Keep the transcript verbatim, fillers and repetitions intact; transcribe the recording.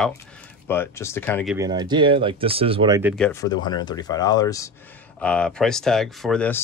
But just to kind of give you an idea, like this is what I did get for the one hundred thirty-five dollars. Uh, price tag for this.